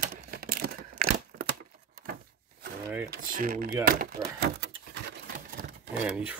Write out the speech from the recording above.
All right, let's see what we got. Man, these